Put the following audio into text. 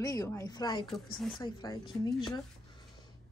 Ali, o air fry, que eu fiz nessa air fry aqui Ninja.